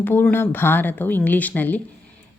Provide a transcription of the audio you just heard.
ಸಂಪೂರ್ಣ ಭಾರತವು ಇಂಗ್ಲೀಷ್ನಲ್ಲಿ.